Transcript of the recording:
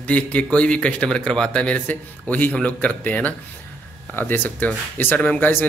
देख के कोई भी कस्टमर करवाता है मेरे से, वही हम लोग करते हैं ना। आप देख सकते हो इस साइड में गाइस।